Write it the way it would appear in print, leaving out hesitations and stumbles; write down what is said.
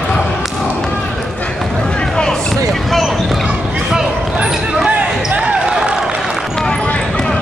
Keep going. Keep going. Keep going.